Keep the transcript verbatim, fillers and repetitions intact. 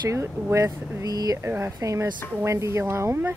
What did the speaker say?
Shoot with the uh, famous Wendy Yalom.